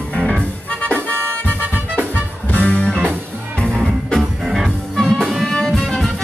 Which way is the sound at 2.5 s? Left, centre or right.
Left.